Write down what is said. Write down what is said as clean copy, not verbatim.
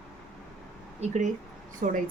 इकडे सोडायचं.